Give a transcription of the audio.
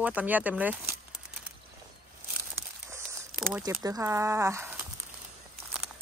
ตำแยเต็มเลย โอ้ เจ็บเด้อค่ะ